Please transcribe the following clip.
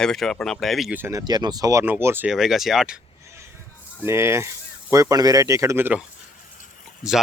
Harvester પણ આપણે આવી ગયું છે અને અત્યારનો સવારનો પોર છે, વાગ્યા છે 8. અને કોઈ પણ વેરાયટી ખેડૂત મિત્રો.